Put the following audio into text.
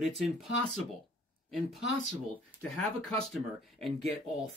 It's impossible, impossible to have a customer and get all